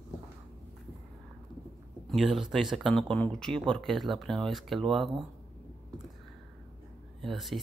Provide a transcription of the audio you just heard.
Yo se lo estoy sacando con un cuchillo porque es la primera vez que lo hago. Así.